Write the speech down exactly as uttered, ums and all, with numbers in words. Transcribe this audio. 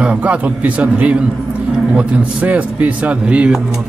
Гад вот пятьдесят гривен, вот инцест пятьдесят гривен, вот.